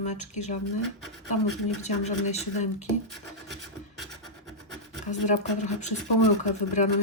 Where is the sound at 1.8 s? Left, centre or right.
Centre.